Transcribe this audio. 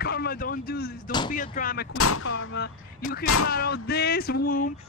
Karma, don't do this. Don't be a drama queen, Karma. You came out of this womb.